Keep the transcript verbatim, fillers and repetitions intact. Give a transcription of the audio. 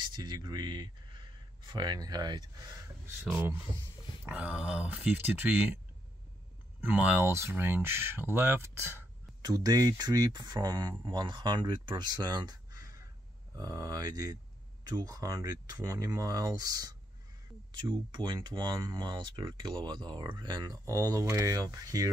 Degree Fahrenheit. So uh, fifty-three miles range left. Today trip from one hundred percent, uh, I did two hundred twenty miles, two point one miles per kilowatt hour, and all the way up here.